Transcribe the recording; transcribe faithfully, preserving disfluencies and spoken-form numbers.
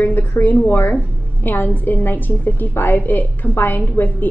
During the Korean War, and in nineteen fifty-five, it combined with the